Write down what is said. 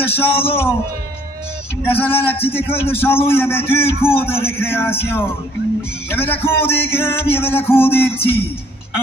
De Charlot. Quand j'allais à la petite école de Charlot, il y avait deux cours de récréation. Il y avait la cour des grands, puis il y avait la cour des petits.